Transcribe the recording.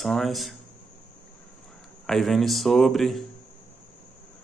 Aí vem sobre.